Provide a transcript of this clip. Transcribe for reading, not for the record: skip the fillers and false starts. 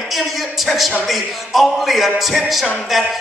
Any attention. The only attention that